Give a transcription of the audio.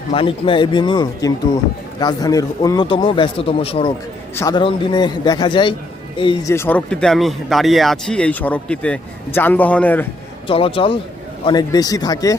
মানিক মিয়া Avenue কিন্তু রাজধানীর অন্যতম ব্যস্ততম সড়ক। সাধারণ দিনে দেখা যায় এই যে সড়কটিতে আমি দাঁড়িয়ে আছি, এই সড়কটিতে যানবাহনের চলাচল অনেক বেশি থাকে।